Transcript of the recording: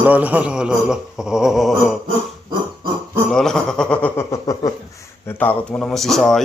Lolo, lolo, lolo. Lolo. Natakot mo naman si Saya.